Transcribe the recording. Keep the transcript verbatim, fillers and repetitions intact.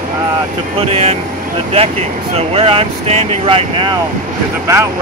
uh, to put in the decking. So where I'm standing right now is about